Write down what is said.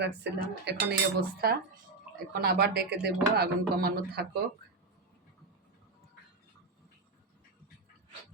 রাখছিলাম, এখন এই অবস্থা। এখন আবার ডেকে দেব, আগুন কমানো থাকুক।